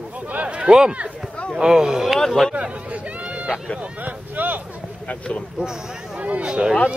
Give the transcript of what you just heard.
Go on! Oh, cracker. Excellent. Save.